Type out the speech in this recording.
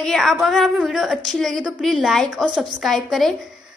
आप अगर आपको वीडियो अच्छी लगी तो प्लीज़ लाइक और सब्सक्राइब करें।